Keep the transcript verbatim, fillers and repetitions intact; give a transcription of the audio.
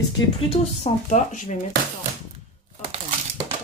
Ce qui est plutôt sympa, je vais mettre ça. Hop.